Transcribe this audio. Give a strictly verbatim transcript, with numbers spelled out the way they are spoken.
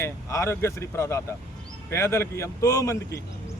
ఆరోగ్యశ్రీ ప్రదాత, పేదలకి ఎంతో మందికి.